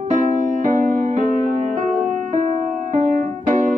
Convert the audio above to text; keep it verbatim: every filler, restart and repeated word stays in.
(no speech)